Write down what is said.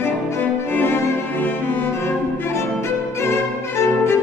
(no speech)